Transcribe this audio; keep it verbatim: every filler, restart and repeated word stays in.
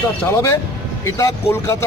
চালাবে। এটা কলকাতা।